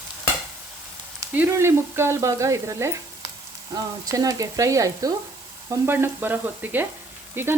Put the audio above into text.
ಈರುಳ್ಳಿ ಮುಕ್ಕಾಲು ಭಾಗ ಇದರಲ್ಲೇ ಚೆನ್ನಾಗಿ ಫ್ರೈ ಆಯಿತು. ಹೊಂಬಣ್ಣಕ್ಕೆ ಬರೋ ಹೊತ್ತಿಗೆ ಈಗ.